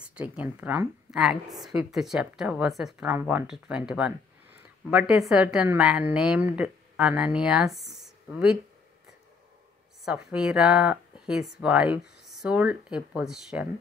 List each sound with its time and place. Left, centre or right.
0.0 s a woman's voice: centre
10.0 s a woman's voice: centre